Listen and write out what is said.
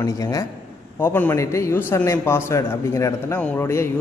பண்ணிக்கோங்க. ஓப்பன் பண்ணிவிட்டு user name password அப்படிங்கிற இடத்துல உங்களுடைய